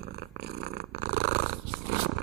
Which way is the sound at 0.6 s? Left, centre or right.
Right.